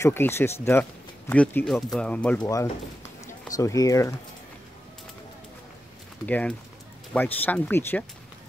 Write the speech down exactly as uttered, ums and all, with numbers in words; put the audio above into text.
Showcases the beauty of uh, Moalboal. So here again, white sand beach, yeah.